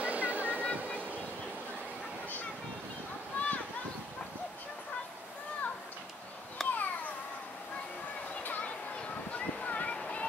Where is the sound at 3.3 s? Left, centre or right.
Left.